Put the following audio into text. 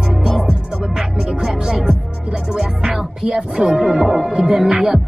These throw it back, make it clap cheeks. He like the way I smell, PF2. He bend me up.